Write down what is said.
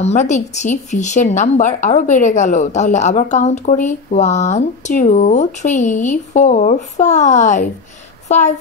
আমরা দেখছি ফিশের নাম্বার আরো বেড়ে গেল। তাহলে আবার কাউন্ট করি, 1 2 3 4 5, 5।